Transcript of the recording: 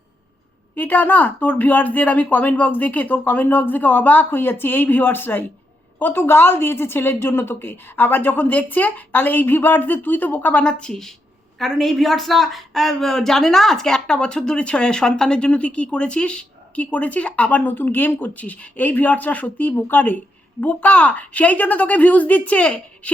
এটা না তোর ভিউয়ার্সদের আমি কমেন্ট বক্স দেখে, তোর কমেন্ট বক্স দেখে অবাক হয়ে যাচ্ছি। এই ভিউয়ার্সরাই কত গাল দিয়েছে ছেলের জন্য তোকে, আবার যখন দেখছে তাহলে এই ভিউয়ার্সদের তুই তো বোকা বানাচ্ছিস। কারণ এই ভিউয়ার্সরা জানে না আজকে একটা বছর ধরে সন্তানের জন্য তুই কী করেছিস, কী করেছিস, আবার নতুন গেম করছিস। এই ভিউয়ার্সরা সত্যিই বোকা রে, বোকা, সেই জন্য তোকে ভিউজ দিচ্ছে।